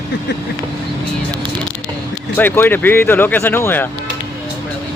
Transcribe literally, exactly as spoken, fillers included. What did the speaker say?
ભાઈ, કોઈને પીવી તો લોકેશન શું હે?